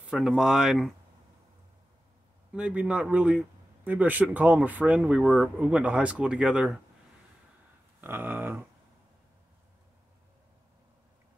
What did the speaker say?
Friend of mine, maybe not really, maybe I shouldn't call him a friend. We went to high school together.